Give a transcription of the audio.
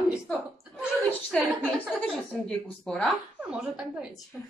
To może być 4-5, to też jest w tym wieku spora. No może tak być.